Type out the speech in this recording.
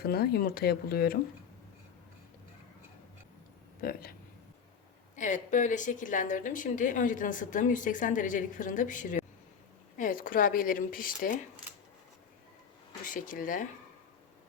Yumurtaya buluyorum. Böyle. Evet, böyle şekillendirdim. Şimdi önceden ısıttığım 180 derecelik fırında pişiriyorum. Evet, kurabiyelerim pişti. Bu şekilde.